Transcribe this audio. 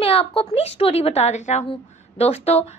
मैं आपको अपनी स्टोरी बता देता हूँ। दोस्तों,